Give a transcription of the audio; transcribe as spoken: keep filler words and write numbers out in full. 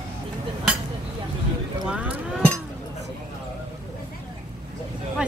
哇！